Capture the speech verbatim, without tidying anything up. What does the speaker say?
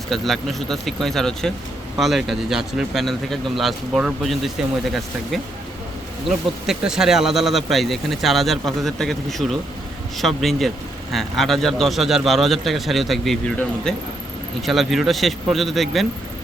কাজ, লাকনো সুতা সিকোয়েন্স আর হচ্ছে পালের কাজ। যে আঁচলের প্যানেল থেকে একদম লাস্ট বর্ডার পর্যন্ত সেম ওয়েতে কাজ থাকবে। এগুলো প্রত্যেকটা শাড়ি আলাদা আলাদা প্রাইস। এখানে চার হাজার পাঁচ হাজার টাকা থেকে শুরু সব রেঞ্জের। হ্যাঁ, আট হাজার, দশ হাজার, বারো হাজার টাকার শাড়িও থাকবে এই ভিডিওটার মধ্যে। ইনশাল্লাহ ভিডিওটা শেষ পর্যন্ত দেখবেন।